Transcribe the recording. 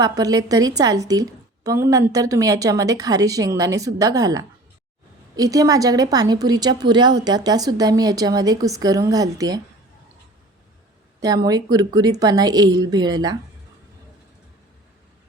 वापरले तरी चालतील, पण नंतर तुम्ही याच्यामध्ये खारी शेंगदाणेसुद्धा घाला. इथे माझ्याकडे पाणीपुरीच्या पुऱ्या होत्या, त्यासुद्धा मी याच्यामध्ये कुस्करून घालते, त्यामुळे कुरकुरीतपणा येईल भेळला.